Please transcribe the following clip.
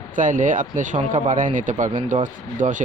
চাইলে আপনি সংখ্যা বাড়ায় নিতে পারবেন, 10।